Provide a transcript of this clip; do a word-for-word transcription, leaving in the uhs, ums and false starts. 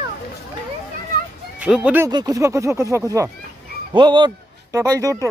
वो कछुआ कछुआ कछुआ कछुआ, वो वो टोटाई जो।